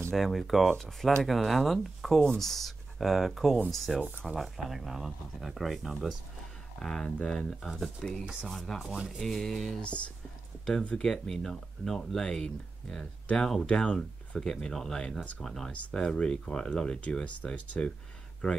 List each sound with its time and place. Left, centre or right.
0.1 s speech: centre
6.8 s speech: centre
8.9 s speech: centre
9.2 s speech: centre
9.8 s speech: centre